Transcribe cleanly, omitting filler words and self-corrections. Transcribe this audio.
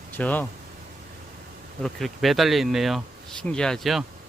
그죠? 이렇게 매달려 있네요. 신기하죠?